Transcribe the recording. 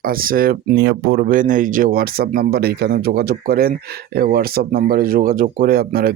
আছে, নিয়ে পড়বেন। এই যে হোয়াটসঅ্যাপ নাম্বার, এইখানে যোগাযোগ করেন। এই হোয়াটসঅ্যাপ নাম্বারে যোগাযোগ করে আপনারা।